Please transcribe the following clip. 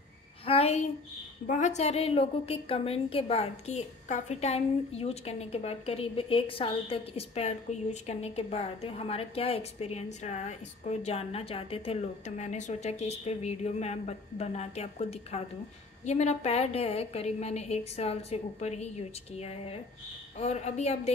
हाय, बहुत सारे लोगों के कमेंट के बाद कि काफ़ी टाइम यूज करने के बाद, करीब एक साल तक इस पैड को यूज करने के बाद हमारा क्या एक्सपीरियंस रहा, इसको जानना चाहते थे लोग। तो मैंने सोचा कि इस पर वीडियो मैं बना के आपको दिखा दूँ। ये मेरा पैड है, करीब मैंने एक साल से ऊपर ही यूज किया है और अभी आप देख।